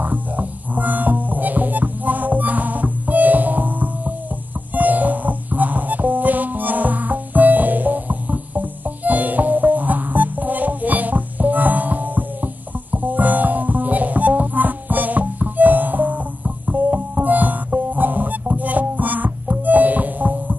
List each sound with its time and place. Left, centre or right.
0.0 s music: right